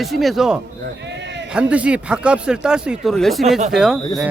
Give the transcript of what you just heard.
열심히 해서 반드시 밥값을 딸 수 있도록 열심히 해주세요. 네.